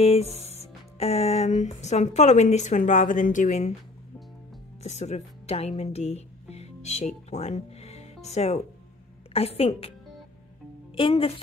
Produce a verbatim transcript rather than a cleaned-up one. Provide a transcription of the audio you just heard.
Is, um, so I'm following this one rather than doing the sort of diamondy shaped one. So I think in the